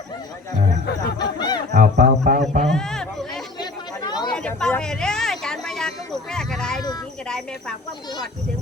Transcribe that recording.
เอาเป่าเป่าเป่า เป่าเด้ออาจารย์มายาก็ลูกแม่ก็ได้ลูกหญิงก็ได้แม่ฝากความคือหอดคิดถึง